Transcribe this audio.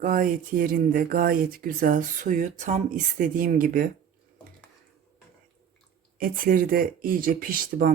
Gayet yerinde, gayet güzel. Suyu tam istediğim gibi. Etleri de iyice pişti.